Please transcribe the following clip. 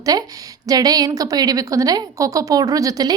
ಜಡೆ ಏನಕ್ಕಪ್ಪ ಹಿಡಿಬೇಕು ಅಂದರೆ ಕೋಕೋ ಪೌಡ್ರು ಜೊತೆಲಿ.